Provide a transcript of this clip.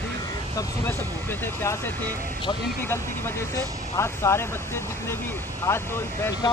सब सुबह से भूखे थे, प्यासे थे और इनकी गलती की वजह से आज सारे बच्चे जितने भी आज जो बैच।